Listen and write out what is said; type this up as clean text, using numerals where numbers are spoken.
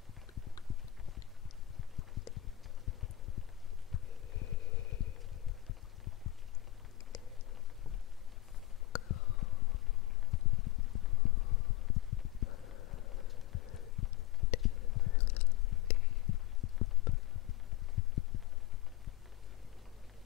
Go.